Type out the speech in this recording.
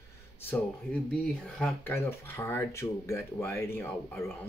So it'll be kind of hard to get wiring around.